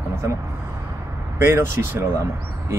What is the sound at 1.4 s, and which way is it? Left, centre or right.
Speech, right.